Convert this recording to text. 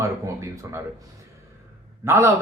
இருக்கும் அப்படின்னு சொன்னார். நாலாவது.